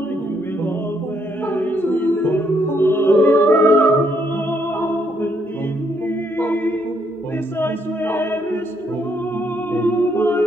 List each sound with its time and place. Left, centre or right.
1.5 s music: left
6.4 s music: left
9.8 s music: left